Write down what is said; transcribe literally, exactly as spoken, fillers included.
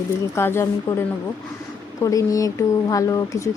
এদিকে কাজ আমি করে নেবো, করে নিয়ে একটু ভালো কিছু।